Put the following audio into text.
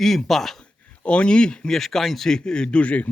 I ba, oni, mieszkańcy dużych